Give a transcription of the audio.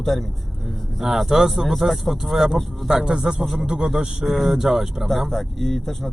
Termit. A, to jest, bo to jest twoja, tak, to jest zespół, w którym długo dość działałeś, prawda? Tak. I też na